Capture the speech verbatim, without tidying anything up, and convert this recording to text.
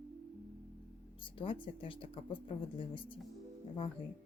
Ситуація теж така по справедливості, ваги.